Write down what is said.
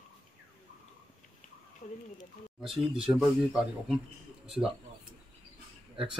ꯉꯁꯤ ꯗꯤꯁꯦꯝꯕꯔꯒꯤ ꯇꯥꯔꯤꯛ 3 ꯑꯁꯤꯗ।